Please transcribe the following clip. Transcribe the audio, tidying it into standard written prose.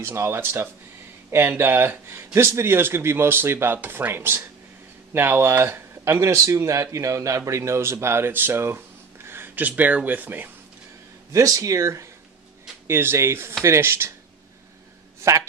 And all that stuff. And this video is going to be mostly about the frames. Now, I'm going to assume that, you know, not everybody knows about it, so just bear with me. This here is a finished factory.